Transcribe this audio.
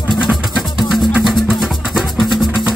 (no speech)